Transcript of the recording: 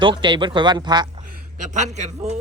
ตกใจเบิดข่อยวันพระ กระทันกันพู